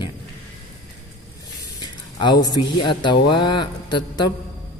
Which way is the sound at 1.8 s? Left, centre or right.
Centre.